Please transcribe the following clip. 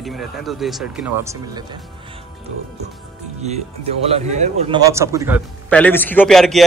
में रहते हैं, तो they said के नवाब से मिल लेते हैं। तो ये they all are here. और नवाब साहब को दिखा, पहले विस्की को प्यार किया।